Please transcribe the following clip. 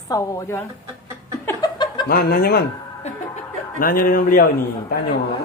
So jual. Man, nanya, Man. Nanya dengan beliau ini, tanya.